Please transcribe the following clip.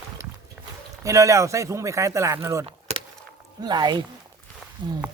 นี่เราแล้วใส่ถุงไปขายตลาดนะรถ มันหลาย